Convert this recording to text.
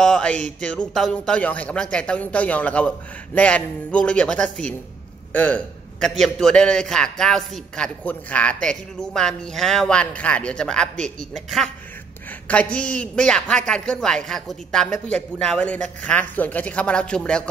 ไอเจอลูกเต้ายงเต้ายองให้กำลังใจเต้ายงเต้ายองแล้วก็ในอันวงระเบียบวาทะศิลป์ ก็เตรียมตัวได้เลยค่ะ 90 ค่ะทุกคนค่ะ แต่ที่รู้มามี 5 วันค่ะ เดี๋ยวจะมาอัปเดตอีกนะคะ ใครที่ไม่อยากพลาดการเคลื่อนไหวค่ะกดติดตามแม่ผู้ใหญ่ปูนาไว้เลยนะคะ ส่วนใครที่เข้ามารับชมแล้วก็